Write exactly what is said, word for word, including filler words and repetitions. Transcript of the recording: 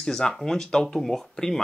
Pesquisar onde está o tumor primário.